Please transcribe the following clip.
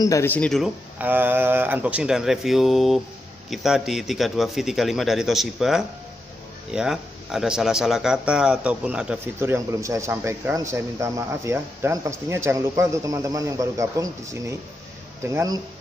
Dari sini dulu unboxing dan review kita di 32V35 dari Toshiba ya. Ada salah-salah kata ataupun ada fitur yang belum saya sampaikan, saya minta maaf ya. Dan pastinya jangan lupa untuk teman-teman yang baru gabung di sini, dengan